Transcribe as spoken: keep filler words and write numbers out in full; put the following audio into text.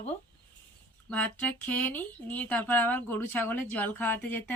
ভাতটা খেয়ে নিই, নিয়ে তারপর আবার গরু ছাগলের জল খাওয়াতে যেতে।